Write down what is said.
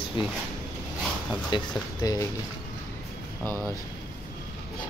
भी आप देख सकते हैं ये। और।